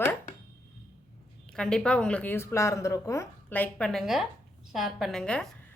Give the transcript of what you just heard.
கண்டிப்பாக உங்களுக்கு யூஸ்ஃபுல்லாக இருந்திருக்கும். லைக் பண்ணுங்கள், ஷேர் பண்ணுங்கள்.